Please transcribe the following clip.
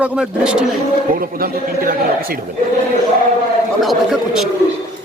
রকমের দৃষ্টি নেই। পৌরপ্রধান তো 3টের আগে অফিসেই ঢোকেন। আমরা অপেক্ষা করছি।